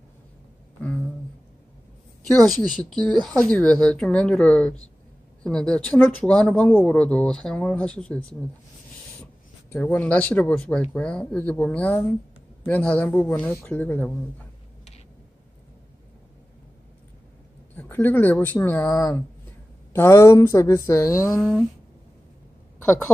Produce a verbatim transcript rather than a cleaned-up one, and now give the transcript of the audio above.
음, 기억하시기 쉽게 하기 위해서 이쪽 메뉴를 했는데 채널 추가하는 방법으로도 사용을 하실 수 있습니다. 자, 이거는 날씨를 볼 수가 있고요. 여기 보면 맨 하단 부분을 클릭을 해봅니다. 자, 클릭을 해보시면 다음 서비스인 카카오.